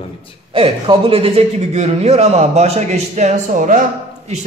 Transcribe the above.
Evet, kabul edecek gibi görünüyor ama başa geçtikten sonra işte.